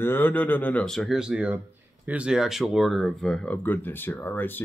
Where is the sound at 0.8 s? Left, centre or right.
Centre.